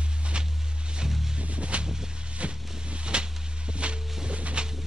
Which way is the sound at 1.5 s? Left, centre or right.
Right.